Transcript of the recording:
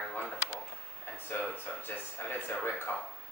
Wonderful. And so just a little recap.